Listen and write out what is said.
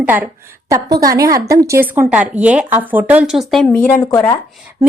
తప్పుగానే అర్థం చేసుకుంటారు. ఆ ఫోటోలు చూస్తే మీరనుకోరా?